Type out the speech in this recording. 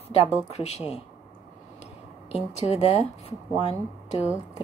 Double crochet into the 1, 2,